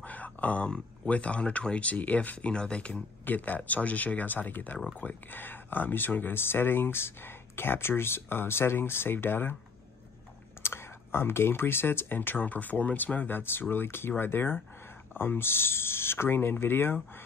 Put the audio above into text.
With 120 Hz if, you know, they can get that. So I'll just show you guys how to get that real quick. You just want to go to settings, captures, settings, save data, game presets, and turn on performance mode. That's really key right there. Screen and video.